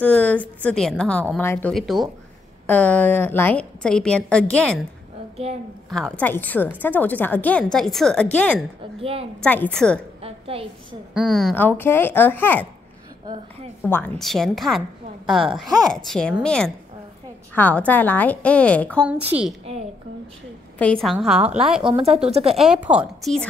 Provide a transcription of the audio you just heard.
是字典的哈，我们来读一读。来这一边 again。 Again。好，再一次。现在我就讲 again，再一次 again。 Again。再一次。再一次。嗯，OK，ahead。 Ahead。往前看。 Ahead 前面。 Ahead。好，再来 air 空气。 Air 空气。非常好，来，我们再读这个 airport 机场。